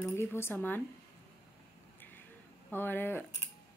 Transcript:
लूँगी वो सामान। और।